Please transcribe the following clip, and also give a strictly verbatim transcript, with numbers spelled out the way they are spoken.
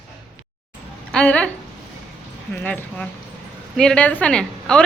ಆದ್ರೆ ಹ್ಞೂ ನಡ್ರಿ. ನೀರು ಹಿಡಿಯೋದು ಸನೆ ಅವ್ರು.